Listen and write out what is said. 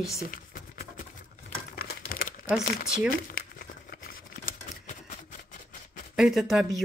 А затем этот объем.